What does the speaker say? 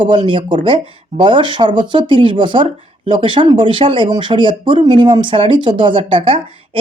লোকবল নিয়োগ করবে। বয়স সর্বোচ্চ 30 বছর। লোকেশন বরিশাল এবং শরীয়তপুর। মিনিমাম স্যালারি 14,000 টাকা।